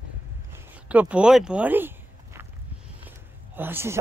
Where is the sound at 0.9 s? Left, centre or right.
Centre.